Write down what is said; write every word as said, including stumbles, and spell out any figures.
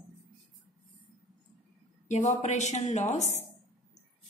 Evaporation loss.